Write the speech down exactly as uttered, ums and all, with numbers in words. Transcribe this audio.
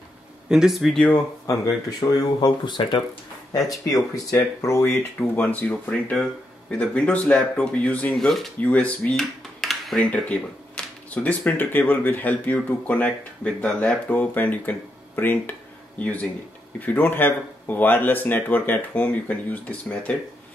In this video, I'm going to show you how to set up H P OfficeJet Pro eight two one zero printer with a Windows laptop using a U S B printer cable. So this printer cable will help you to connect with the laptop and you can print using it. If you don't have wireless network at home, you can use this method.